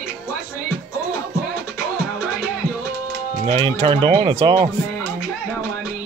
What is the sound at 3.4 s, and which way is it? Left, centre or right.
Speech, right.